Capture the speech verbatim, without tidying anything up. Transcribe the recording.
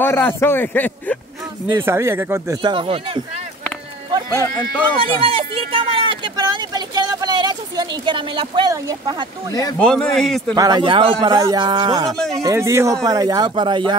Razón, es que ni sabía que contestaba vos. Porque, bueno, ¿cómo le iba a decir, cámara, que para dónde, para la izquierda o para la derecha, si yo ni siquiera me la puedo y es paja tuya? Vos me dijiste, para allá o para allá. Él dijo para allá o para allá.